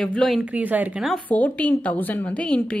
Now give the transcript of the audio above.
எவ்வளோ இன்க்ரீஸ் ஆயிருக்குன்னா 14,000 வந்து இன்க்ரீஸ்.